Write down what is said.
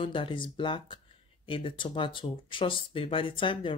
that is black in the tomato. Trust me, by the time the